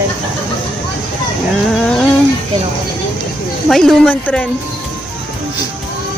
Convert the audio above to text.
Ah. May lumang tren.